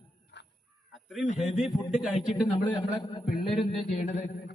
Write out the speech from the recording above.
അത്രയും heavy food കഴിച്ചിട്ട് നമ്മളെ പിള്ളേരെന്താ ചെയ്യണത്?